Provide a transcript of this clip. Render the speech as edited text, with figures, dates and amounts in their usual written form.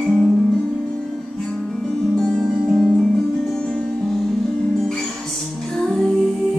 Last night.